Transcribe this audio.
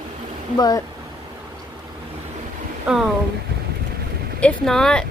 But if not,